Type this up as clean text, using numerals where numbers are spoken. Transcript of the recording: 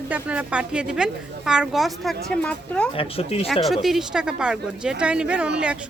আপনারা পাঠিয়ে দিবেন। পার গজ থাকছে মাত্র 130 টাকা। 130 টাকা পার গজ, যেটাই নেবেন অনলি 100।